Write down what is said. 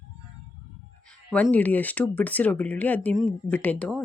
ಒಂದು ಹಿಡಿಯಷ್ಟು ಬಿಡಿಸಿರೋ ಬೆಳ್ಳುಳ್ಳಿ, ಅದು ನಿಮ್ಗೆ ಬಿಟ್ಟಿದ್ದು.